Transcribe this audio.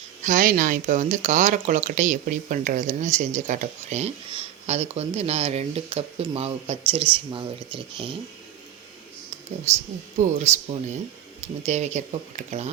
Hi, நான் இப்போ வந்து கார கொழுக்கட்டை எப்படி பண்ணுறதுன்னு செஞ்சு காட்ட போகிறேன். அதுக்கு வந்து நான் 2 கப்பு மாவு, பச்சரிசி மாவு எடுத்திருக்கேன். உப்பு 1 ஸ்பூனு, நம்ம தேவைக்கேற்ப போட்டுக்கலாம்.